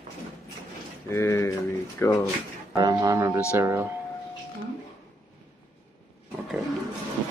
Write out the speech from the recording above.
Here we go. I remember cereal. Okay.